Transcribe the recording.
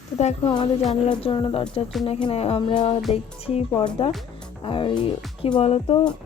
তো দেখো আমাদের জানলার জন্য, দরজার জন্য এখানে আমরা দেখছি পর্দা। আর কি বলতো,